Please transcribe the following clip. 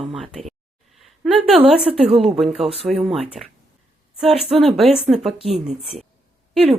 Матері. Не вдалася ти, голубонька, у свою матір. Царство небесне покійниці. І